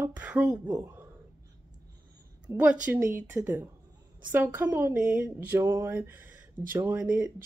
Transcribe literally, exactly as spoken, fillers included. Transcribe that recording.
Approval. What you need to do. So come on in, join, join it.